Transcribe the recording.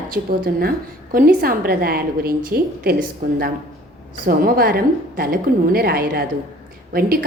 మర్చిపోతున్న కొన్ని సాంప్రదాయాల గురించి తెలుసుకుందాం. సోమవారం తలకు నూనె రాయరాదు. ఒంటి.